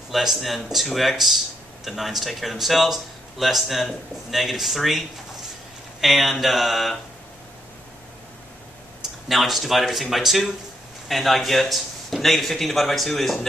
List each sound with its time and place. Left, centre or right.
0.1 s speech: centre
9.3 s speech: centre